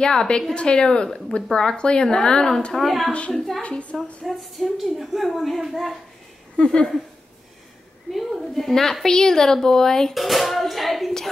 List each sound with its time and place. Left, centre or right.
0.0 s a woman's voice: centre
0.6 s speech: left
2.7 s a woman's voice: centre
3.3 s a woman's voice: centre
6.5 s speech: left
8.1 s a woman's voice: centre
10.1 s music: centre